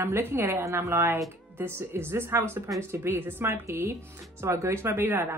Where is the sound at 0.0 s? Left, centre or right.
Right.